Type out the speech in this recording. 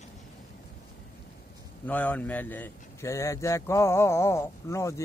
নয়ন মেলে চেয়ে দেখো নদী।